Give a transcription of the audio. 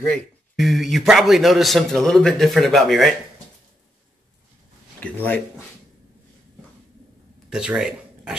Great. You probably noticed something a little bit different about me, right? Getting light. That's right. I